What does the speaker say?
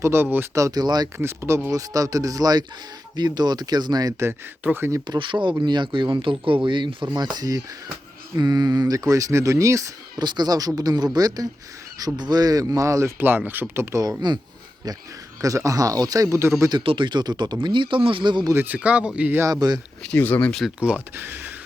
Сподобалось, ставте лайк, не сподобалось, ставте дизлайк. Відео таке, знаєте, трохи ні про що, ніякої вам толкової інформації якоїсь не доніс. Розказав, що будемо робити, щоб ви мали в планах, щоб, тобто, ну, як каже, ага, оцей буде робити то-то і то-то, то-то. Мені то, можливо, буде цікаво, і я би хотів за ним слідкувати.